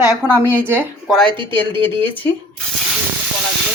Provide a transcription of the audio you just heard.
এখন আমি এই যে কড়াইতে তেল দিয়ে দিয়েছি, কলাগুলো।